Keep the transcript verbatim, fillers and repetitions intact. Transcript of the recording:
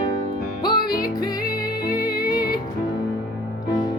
Повіки.